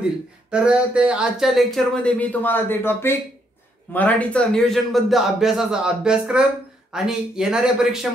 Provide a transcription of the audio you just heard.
तर ते आजच्या लेक्चरमध्ये मी तुम्हाला ते टॉपिक, मराठीचा नियोजनबद्ध अभ्यासाचा अभ्यासक्रम आणि येणाऱ्या परीक्षेमध्ये.